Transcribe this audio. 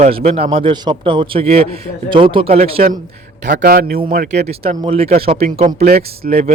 আসবেন। আমাদের শপটা হচ্ছে গিয়ে যৌথ collection, Dhaka New Market, Eastern Mallika shopping complex, level।